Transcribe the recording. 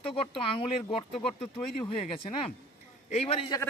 গর্ত আঙুলের গর্ত গর্ত তৈরি হয়ে গেছে না। এইবার এই জায়গাটা।